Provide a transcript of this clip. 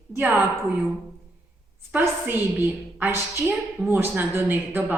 Дякую, спасибі. А ще можна до них додати.